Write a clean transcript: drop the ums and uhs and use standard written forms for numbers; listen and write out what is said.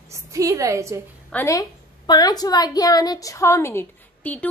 સ્થિર રહે છે અને 5 વાગ્યા અને 6 મિનિટ T2.